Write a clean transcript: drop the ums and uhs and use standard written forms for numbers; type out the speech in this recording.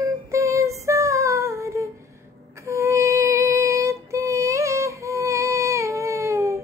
इंतजार करते हैं।